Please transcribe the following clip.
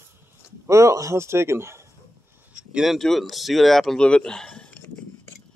Well, let's take and get into it and see what happens with it.